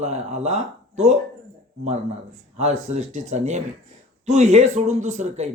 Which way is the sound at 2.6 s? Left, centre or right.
Right.